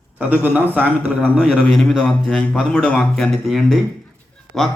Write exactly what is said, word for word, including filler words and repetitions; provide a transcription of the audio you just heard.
చదువుకుందాం. సామెతల గ్రంథం ఇరవై ఎనిమిదవ అధ్యాయం పదమూడవ వాక్యాన్ని తీయండి. వాక్యం.